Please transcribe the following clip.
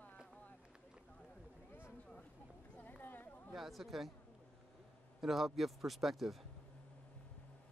Yeah, it's okay. It'll help give perspective.